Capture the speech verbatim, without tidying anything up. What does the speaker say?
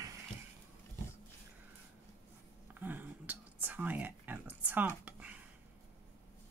And tie it at the top.